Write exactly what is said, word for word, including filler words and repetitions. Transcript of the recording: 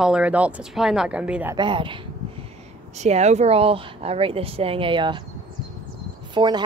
Taller adults, it's probably not gonna be that bad. So yeah, overall, I rate this thing a uh, four and a half.